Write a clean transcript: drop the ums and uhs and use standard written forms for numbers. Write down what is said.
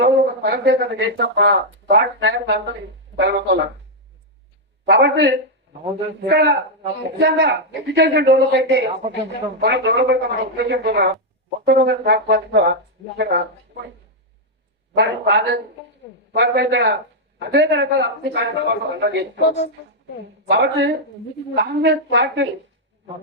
ఒక స్థలసేకరణ చేసిన మా పార్టీ నాయకులు అందరూ కలుగుతున్నారు. కాబట్టి ఇక్కడ ముఖ్యంగా ఎడ్యుకేషన్ డెవలప్ అయితే మనం డెవలప్ అయితే మన ఉద్దేశంతో మొట్టమొదటి ప్రాతిపదిక ఇక్కడ మరి కాలేజ్ మరి ఇక్కడ అనేక రకాల అభివృద్ధి కార్యక్రమాలు అందజేస్తున్నారు. కాబట్టి కాంగ్రెస్ పార్టీ.